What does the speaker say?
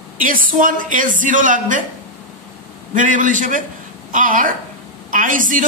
S1 S0 লাগবে variable হিসেবে, আর I0।